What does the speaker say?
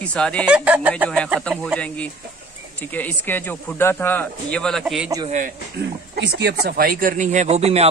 सारे जुएं जो हैं ख़त्म हो जाएंगी, ठीक है। इसके जो खुड्डा था, ये वाला केज जो है, इसकी अब सफाई करनी है, वो भी मैं।